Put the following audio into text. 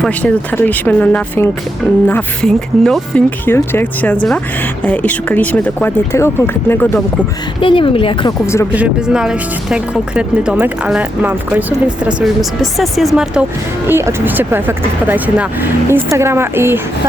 Właśnie dotarliśmy na Notting Hill, czy jak to się nazywa, i szukaliśmy dokładnie tego konkretnego domku. Ja nie wiem, ile ja kroków zrobię, żeby znaleźć ten konkretny domek, ale mam w końcu, więc teraz robimy sobie sesję z Martą i oczywiście po efekty wpadajcie na Instagrama i